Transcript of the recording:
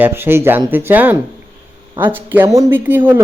ব্যবসায়ী জানতে চান আজ কেমন বিক্রি হলো।